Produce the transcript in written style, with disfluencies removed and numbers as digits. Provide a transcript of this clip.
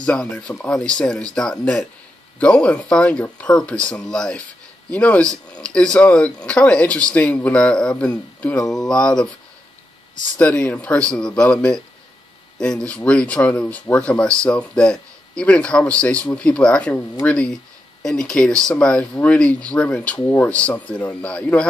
Andre from AndreSanders.net. Go and find your purpose in life. You know, it's kind of interesting when I've been doing a lot of studying and personal development and just really trying to work on myself, that even in conversation with people, I can really indicate if somebody's really driven towards something or not. You know,